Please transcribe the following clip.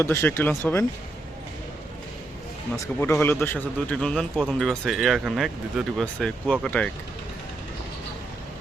উদ্দেশ্যে একটি লঞ্চ পাবেন। আজকে পটুয়াখালীর উদ্দেশ্যে আছে দুটি নৌযান। প্রথমটি আছে এয়ার খান 1, দ্বিতীয়টি আছে কুয়াকাটা 1।